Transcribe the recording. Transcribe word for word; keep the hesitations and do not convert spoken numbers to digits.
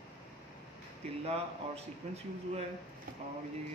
तिल्ला और sequence use हुआ है और ये।